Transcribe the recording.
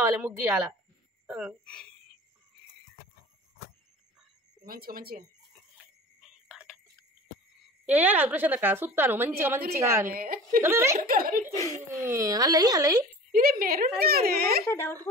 కావాలి ముగ్గు ఇయ్యాల. మంచిగా మంచిగా వేయాలి ప్రశాంతక్క, సుత్తాను మంచిగా మంచిగా అని. అల్లయి అల్లయి. ఇది మెరూన్ కాదే.